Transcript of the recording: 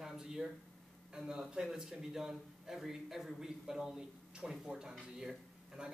Times a year, and the platelets can be done every week, but only 24 times a year. And I